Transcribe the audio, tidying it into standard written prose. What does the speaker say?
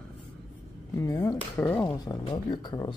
Yeah, the curls. I love your curls.